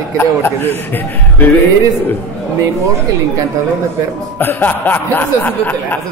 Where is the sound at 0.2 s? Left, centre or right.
Left.